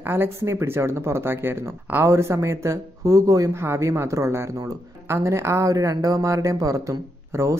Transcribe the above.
അലക്സിനെ പിടിച്ച് അവിടുന്ന് പുറത്താക്കിയായിരുന്നു. ആ ഒരു സമയത്ത് ഹൂഗോയും ഹാവിയും മാത്രമേ ഉള്ളായിരുന്നുള്ളൂ. അങ്ങനെ ആ ഒരു രണ്ടവന്മാരുടെയും പുറത്തും റോസ്.